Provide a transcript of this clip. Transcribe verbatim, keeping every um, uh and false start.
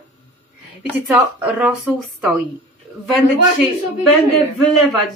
Wiecie co? Rosół stoi. Będę No dzisiaj będę wylewać.